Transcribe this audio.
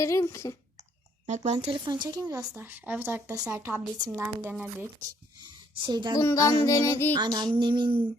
Vereyim ki. Bak ben telefonu çekeyim göster. Evet arkadaşlar, tabletimden denedik. Şeyden Bundan denedik. Anneannemin.